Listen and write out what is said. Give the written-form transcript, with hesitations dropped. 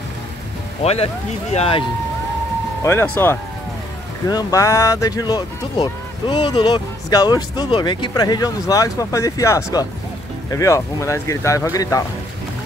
Olha que viagem. Olha só. Cambada de louco. Tudo louco. Tudo louco. Os gaúchos tudo louco. Vem aqui pra região dos lagos pra fazer fiasco, ó. Quer ver, ó? Vou mandar eles gritar e vou gritar, ó.